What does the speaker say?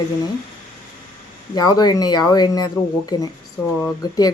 ಇದ್ದೀನಿ. ಯಾವುದೋ ಎಣ್ಣೆ, ಯಾವ ಎಣ್ಣೆ ಆದರೂ ಓಕೆನೆ. ಸೊ ಗಟ್ಟಿಯಾಗಿ.